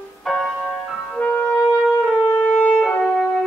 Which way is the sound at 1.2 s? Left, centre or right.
Centre.